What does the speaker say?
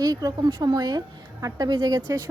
রকম সময়ে 8টা বেজে গেছে।